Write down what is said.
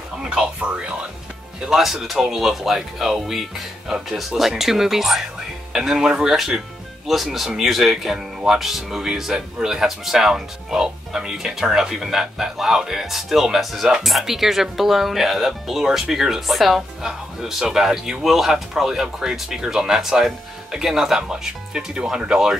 I'm gonna call it Furrion. It lasted a total of like a week of just listening like two movies quietly. And then whenever we actually listened to some music and watched some movies that really had some sound, well, I mean, you can't turn it up even that loud and it still messes up. Speakers are blown. Yeah, that blew our speakers. Like, so. Oh, it was so bad. You will have to probably upgrade speakers on that side. Again, not that much. $50 to $100.